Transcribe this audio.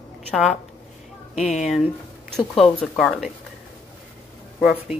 chopped, and 2 cloves of garlic, roughly